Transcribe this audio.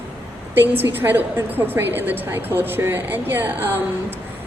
Things we try to incorporate in the Thai culture. And yeah.